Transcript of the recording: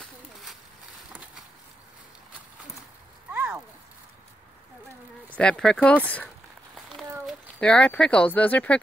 Ow! Is that prickles? No. There are prickles. Those are prickles.